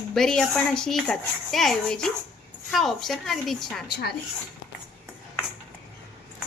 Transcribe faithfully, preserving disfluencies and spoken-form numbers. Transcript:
बरी आपण अशी खात, त्याऐवजी हा ऑप्शन अगदी छान. छान आहे.